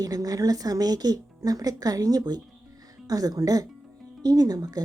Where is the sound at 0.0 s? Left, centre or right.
Right.